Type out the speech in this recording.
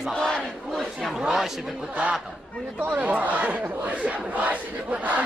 Гроші депутатам.